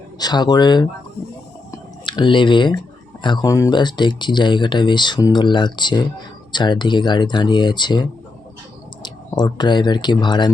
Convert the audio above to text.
সাগরের লেবে এখন ব্যাস দেখছি জায়গাটা বেশ সুন্দর লাগছে। চারিদিকে গাড়ি দাঁড়িয়ে আছে। অটো ড্রাইভারকে ভাড়া।